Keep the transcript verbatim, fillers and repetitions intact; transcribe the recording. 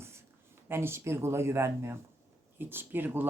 Ben hiçbir kula güvenmiyorum. Hiçbir kula.